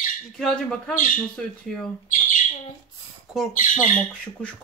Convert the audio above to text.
İkracığım bakar mısın nasıl ötüyor? Evet. Korkutma ama kuşu, kuş.